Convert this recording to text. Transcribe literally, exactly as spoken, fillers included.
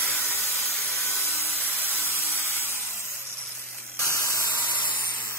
(no speech)